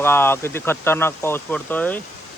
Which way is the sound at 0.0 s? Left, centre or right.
Centre.